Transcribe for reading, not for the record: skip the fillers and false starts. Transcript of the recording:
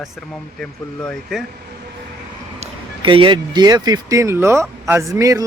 ఆశ్రమం టెంపుల్లో అయితే. ఇక డే 15లో అజ్మీర్లో.